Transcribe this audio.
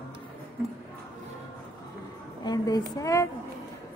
And they said,